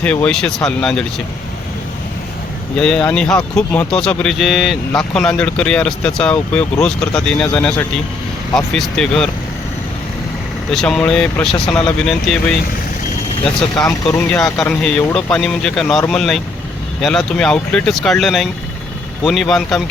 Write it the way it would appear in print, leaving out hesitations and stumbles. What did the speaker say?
हे वैशेच हाल नांदेडचे. आणि हा खूप महत्त्वाचा ब्रिज आहे. लाखो नांदेडकर या रस्त्याचा उपयोग रोज करतात येण्या जाण्यासाठी, ऑफिस ते घर. त्याच्यामुळे प्रशासनाला विनंती आहे बाई, याचं काम करून घ्या, कारण हे एवढं पाणी म्हणजे काय नॉर्मल नाही. याला तुम्ही आउटलेटच काढलं नाही, कोणी बांधकाम.